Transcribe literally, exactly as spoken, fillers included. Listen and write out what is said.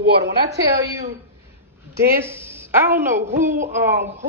Water. When I tell you this, I don't know who um who.